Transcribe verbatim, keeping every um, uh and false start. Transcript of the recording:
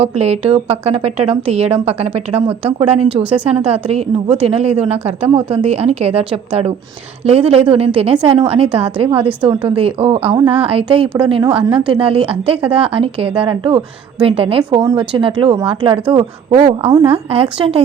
Plate పక్కన పెట్టడం, తీయడం, పక్కన పెట్టడం మొత్తం కూడా నేను చూసేశాను దాత్రి, నువ్వు తినలేదు, నాకు అర్థమవుతుంది అని కేదార్ చెప్తాడు. లేదు లేదు నేను తినేశాను అని దాత్రి వాదిస్తూ ఉంటుంది. ఓ అవునా, అయితే ఇప్పుడు నేను అన్నం తినాలి అంతే కదా అని కేదార్ అంటూ వెంటనే ఫోన్ వచ్చినట్లు మాట్లాడుతూ, ఓ అవునా, యాక్సిడెంట్.